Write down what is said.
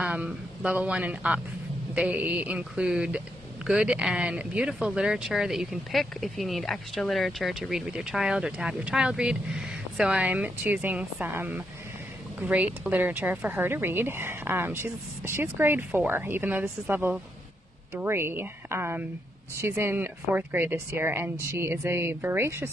Level 1 and up. They include good and beautiful literature that you can pick if you need extra literature to read with your child or to have your child read. So I'm choosing some great literature for her to read. She's grade 4, even though this is level 3. She's in 4th grade this year, and she is a voracious